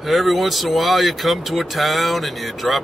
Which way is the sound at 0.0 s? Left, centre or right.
Centre.